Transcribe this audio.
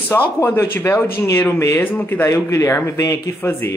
Só quando eu tiver o dinheiro mesmo, que daí o Guilherme vem aqui fazer.